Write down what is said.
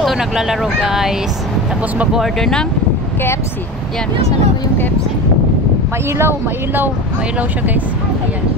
Ito naglalaro, guys. Tapos mag-order ng KFC. Yan, nasaan na ba yung KFC? Mailaw, mailaw. Mailaw siya, guys. Ayan.